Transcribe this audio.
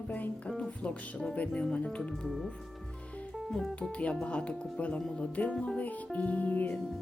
Новенька. Ну, флокс шиловидний у мене тут був. Ну, тут я багато купила молодил нових і.